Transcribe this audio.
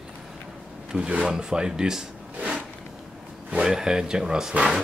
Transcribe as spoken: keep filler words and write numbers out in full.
two zero one five, this wire hair Jack Russell.